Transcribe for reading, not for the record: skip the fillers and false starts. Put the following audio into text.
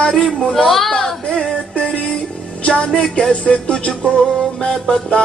मुलाकातें तेरी, जाने कैसे तुझको मैं बता।